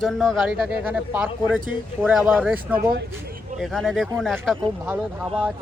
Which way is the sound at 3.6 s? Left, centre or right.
Centre.